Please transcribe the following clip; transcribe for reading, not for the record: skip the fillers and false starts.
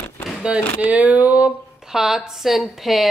The new pots and pans.